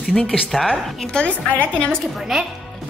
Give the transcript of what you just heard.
Tienen que estar. Entonces ahora tenemos que poner el